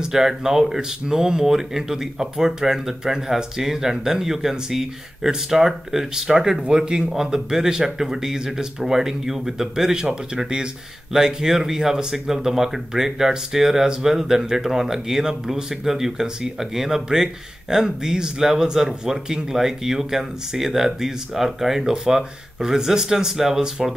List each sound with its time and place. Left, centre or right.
0.0 s speech: centre